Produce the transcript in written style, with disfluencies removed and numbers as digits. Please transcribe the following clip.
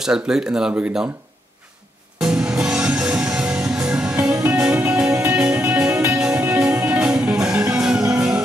I'll play it and then I'll break it down.